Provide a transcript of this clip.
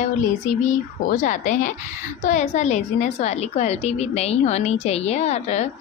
वो लेज़ी भी हो जाते हैं, तो ऐसा लेज़ीनेस वाली क्वालिटी भी नहीं होनी चाहिए। और।